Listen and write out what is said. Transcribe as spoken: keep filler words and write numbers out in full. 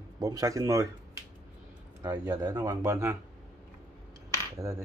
bốn sáu chín mươi. Rồi giờ để nó qua bên ha, để đây đi.